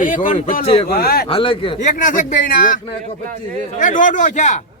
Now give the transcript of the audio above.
24, 25 એક હાલે કે? એક ના છે કે બે ના? એક ના એક 25 છે. એ દોઢ છે.